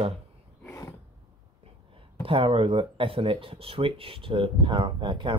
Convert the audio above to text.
Power over Ethernet switch to power up our camera.